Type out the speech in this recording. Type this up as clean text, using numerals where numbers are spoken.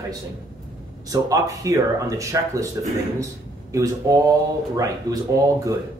Enticing. So up here on the checklist of things, it was all right. It was all good.